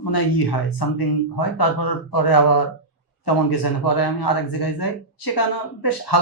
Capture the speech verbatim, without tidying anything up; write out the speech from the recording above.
মানে ই হয়, সামথিং হয়। তারপর পরে আবার তেমন কিছু না। পরে আমি আরেক জায়গায় যাই, সেখানেও বেশ।